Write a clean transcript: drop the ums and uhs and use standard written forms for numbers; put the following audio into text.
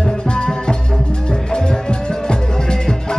(no speech)